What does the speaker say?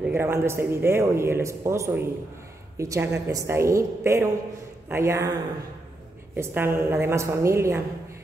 Grabando este video y el esposo y Chaca que está ahí, pero allá está la demás familia.